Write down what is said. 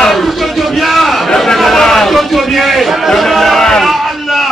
Kucocobya. Cocobye. Ya Allah.